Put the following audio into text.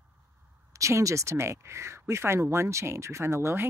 changes to make. We find one change. We find the low-hanging